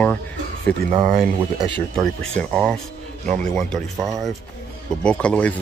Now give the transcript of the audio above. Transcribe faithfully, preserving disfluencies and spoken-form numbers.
fifty-nine with the extra thirty percent off. Normally one thirty-five. But both colorways.